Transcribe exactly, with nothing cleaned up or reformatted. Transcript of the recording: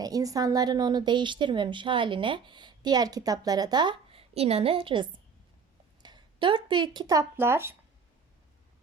İnsanların onu değiştirmemiş haline diğer kitaplara da inanırız. Dört büyük kitaplar.